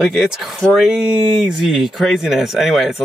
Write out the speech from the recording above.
Like, it's crazy, craziness. Anyways,